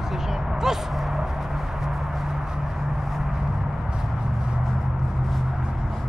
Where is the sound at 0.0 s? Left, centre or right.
Centre.